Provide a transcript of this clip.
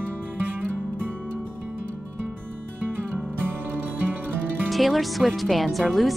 Taylor Swift fans are losing.